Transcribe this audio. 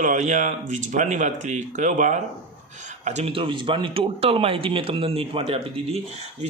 અહીંયા વીજભારની વાત કરીએ. કયો ભાર? આજે મિત્રો વીજભારની ટોટલ માહિતી મેં તમને નીટ માટે આપી દીધી.